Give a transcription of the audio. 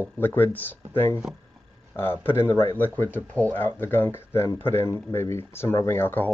Liquids thing. Put in the right liquid to pull out the gunk, then put in maybe some rubbing alcohol.